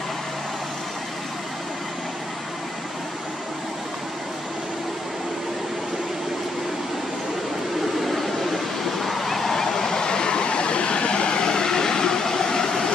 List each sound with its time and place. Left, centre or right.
8.0 s waves: centre